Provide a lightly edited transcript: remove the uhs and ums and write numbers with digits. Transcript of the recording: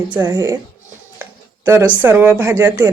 आहे. तर सर्व भाज्या.